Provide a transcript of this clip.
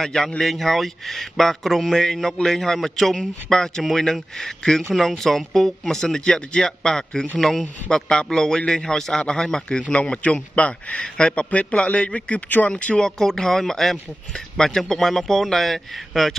យ៉ាន់លេងហើយ បាទ ក្រុមមេអ៊ីណុកលេងហើយមកជុំ បាទ ជាមួយនឹងគ្រឿងក្នុងស្រោមពូកម៉ាស៊ីនត្រជាក់ត្រជាក់ បាទ គ្រឿងក្នុង បាទ តាបឡូឲ្យលេងហើយស្អាតអស់ហើយ បាទ គ្រឿងក្នុងមកជុំ បាទ ហើយប្រភេទផ្លាកលេខវិញគឺភ្ជាន់ QR code ហើយមកអែម បាទ។ អញ្ចឹងពុកម៉ែបងប្អូនដែល